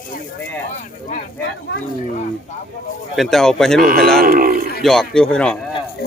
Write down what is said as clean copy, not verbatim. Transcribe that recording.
เป็นแต่เอาไปให้ลูกให้หลานหยอกอยู่พี่น้อง